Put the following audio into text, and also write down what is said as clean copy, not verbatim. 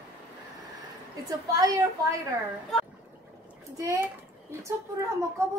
It's a firefighter. 이제 이 촛불을 한번 꺼보.